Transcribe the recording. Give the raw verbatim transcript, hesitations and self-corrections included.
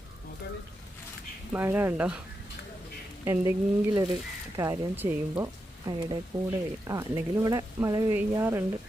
മഴ ഉണ്ടോ? എന്തെങ്കിലൊരു കാര്യം ചെയ്യുമ്പോൾ അതിടെ കൂടെ പെയ്യും. ആ, അല്ലെങ്കിലും ഇവിടെ മഴ പെയ്യാറുണ്ട്.